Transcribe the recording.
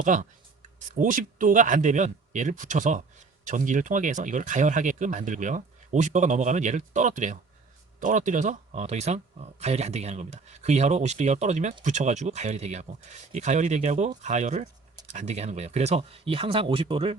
50도가 안 되면 얘를 붙여서 전기를 통하게 해서 이걸 가열하게끔 만들고요. 50도가 넘어가면 얘를 떨어뜨려요. 떨어뜨려서 더 이상 가열이 안 되게 하는 겁니다. 그 이하로 50도 이하로 떨어지면 붙여가지고 가열이 되게 하고, 이 가열이 되게 하고 가열을 안 되게 하는 거예요. 그래서 이 항상 50도를